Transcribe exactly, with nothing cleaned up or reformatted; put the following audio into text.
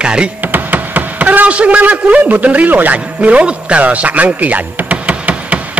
Gari. Raos sing manah kula mboten rila, Yai. Mila wedal sakmangke, Yai.